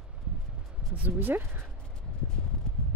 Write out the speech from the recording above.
Зуя.